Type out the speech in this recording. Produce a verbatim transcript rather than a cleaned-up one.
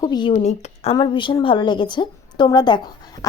খুব ইউনিক, আমার ভীষণ ভালো লেগেছে। তোমরা দেখো।